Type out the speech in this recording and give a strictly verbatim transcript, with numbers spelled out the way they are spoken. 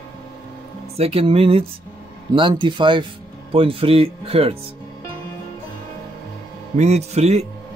Second minute ninety-five point three hertz. Minute three.